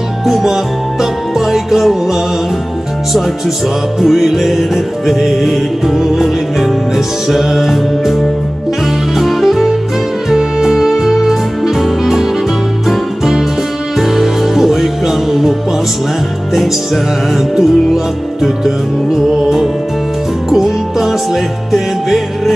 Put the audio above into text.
Kumatta paikallaan, saiksi saapui lehdet vei tuoli mennessään. Poikan lupas lähteissään tulla tytön luo, kun taas lehteen.